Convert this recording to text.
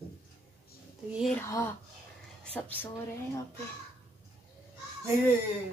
तो ये रहा, सब सो रहे हैं यहाँ पे।